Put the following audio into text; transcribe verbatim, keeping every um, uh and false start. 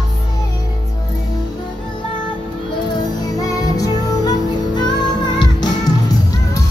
Said it's a real good life, looking at you, looking through my eyes.